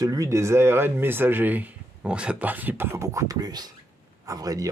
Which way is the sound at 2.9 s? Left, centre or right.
Right.